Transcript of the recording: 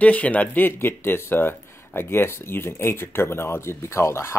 Addition, I did get this, I guess using ancient terminology, it'd be called a